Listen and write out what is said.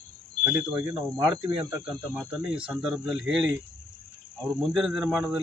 ಖಂಡಿತವಾಗಿ ನಾವು ಮಾಡ್ತೀವಿ ಅಂತಕ್ಕಂಥ ಮಾತನ್ನು ಈ ಸಂದರ್ಭದಲ್ಲಿ ಹೇಳಿ, ಅವರು ಮುಂದಿನ ದಿನಮಾನದಲ್ಲಿ.